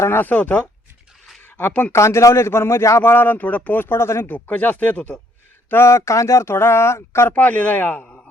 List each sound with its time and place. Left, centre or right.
0.2 s speech: left
2.0 s speech: left
3.0 s speech: left
4.4 s speech: left
5.7 s speech: left
7.3 s speech: left